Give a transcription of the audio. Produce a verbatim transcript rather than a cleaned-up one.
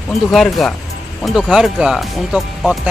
Untuk harga, untuk harga untuk hotel.